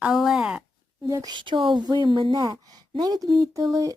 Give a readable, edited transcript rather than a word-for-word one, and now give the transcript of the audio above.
Але якщо ви мене не відмітили,